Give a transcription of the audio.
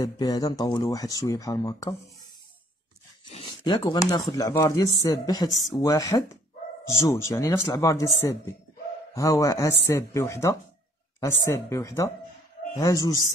CB هذا نطولو واحد شوية بحال هكا ياك، وغناخد العبار ديال CB حيت واحد جوج، يعني نفس العبار ديال CB. ها هو، ها CB وحده، ها CB وحده، ها جوج.